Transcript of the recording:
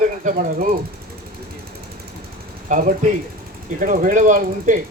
పరిగణించబడరు. కాబట్టి ఇక్కడ ఒకవేళ వారు ఉంటే.